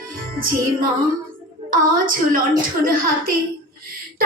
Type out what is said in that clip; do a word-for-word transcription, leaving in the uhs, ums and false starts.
যে মা আজও লণ্ঠন হাতে।